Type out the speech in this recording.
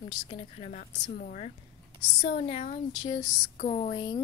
I'm just going to cut them out some more. So now I'm just going